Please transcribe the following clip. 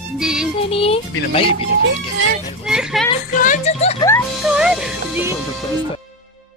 I mean, it might have been if we didn't get kicked out.